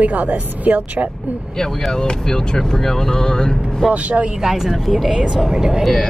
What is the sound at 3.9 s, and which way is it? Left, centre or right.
Speech, right.